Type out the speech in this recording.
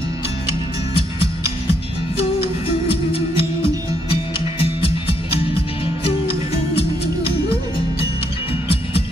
(no speech)